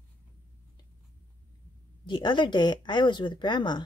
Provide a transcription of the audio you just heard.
The other day, I was with Grandma.